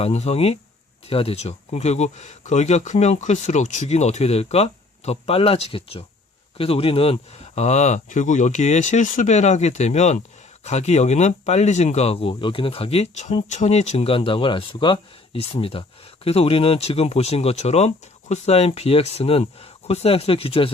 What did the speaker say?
완성이 돼야 되죠. 그럼 결국 그 여기가 크면 클수록 주기는 어떻게 될까? 더 빨라지겠죠. 그래서 우리는 결국 여기에 실수배를 하게 되면 각이 여기는 빨리 증가하고 여기는 각이 천천히 증가한다는 걸 알 수가 있습니다. 그래서 우리는 지금 보신 것처럼 코사인 bx는 코사인 x를 기준해서.